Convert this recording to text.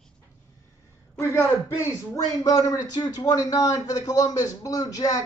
We've got a base rainbow number to 229 for the Columbus Blue Jackets.